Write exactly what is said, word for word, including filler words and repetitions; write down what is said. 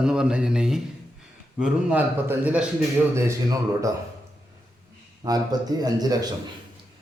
എന്ന് പറഞ്ഞു കഴിഞ്ഞിട്ടുണ്ടെങ്കിൽ വെറും നാൽപ്പത്തഞ്ച് ലക്ഷം രൂപയെ ഉദ്ദേശിക്കുന്നുള്ളൂ കേട്ടോ. നാൽപ്പത്തി അഞ്ച് ലക്ഷം.